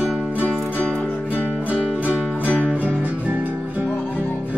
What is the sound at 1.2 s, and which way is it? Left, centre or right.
Music, right.